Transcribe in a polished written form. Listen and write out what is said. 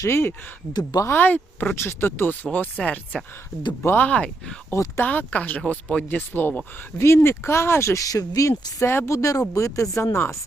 Дбай про чистоту свого серця, дбай. Отак каже Господнє Слово. Він не каже, що Він все буде робити за нас.